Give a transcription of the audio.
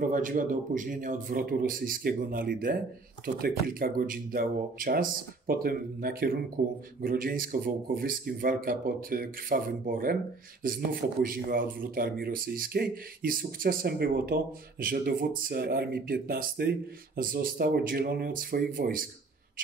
Prowadziła do opóźnienia odwrotu rosyjskiego na Lidę. To te kilka godzin dało czas. Potem na kierunku grodzieńsko-wołkowyskim walka pod Krwawym Borem znów opóźniła odwrót armii rosyjskiej i sukcesem było to, że dowódca armii 15 został oddzielony od swoich wojsk.